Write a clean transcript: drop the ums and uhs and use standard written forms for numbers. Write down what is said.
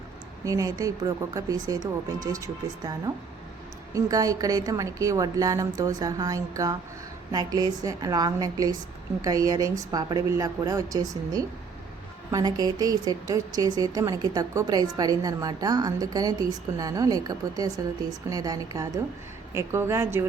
నేనైతే ఇప్పుడు ఒక్కొక్క పీస్ అయితే ఓపెన్ చేసి చూపిస్తాను. ఇంకా ఇక్కడైతే మనకి వడ్లానంతో సహా ఇంకా necklace, long necklace, ఇంకా ఇయర్ రింగ్స్, పాపడి బిళ్ళ కూడా వచ్చేసింది. మనకైతే ఈ సెట్ వచ్చేసి అయితే మనకి తక్కువ ప్రైస్ పడింది అనమాట. అందుకనే తీసుకున్నాను, లేకపోతే అసలు తీసుకునేదాన్ని కాదు. ఎక్కువగా.